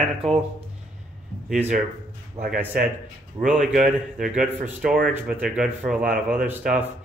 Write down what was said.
Identical. These are, like I said, really good. They're good for storage, but they're good for a lot of other stuff.